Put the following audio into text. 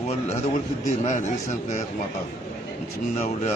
هذا هو اللي كيديه معاه الإنسان في نهاية المطاف. نتمناو.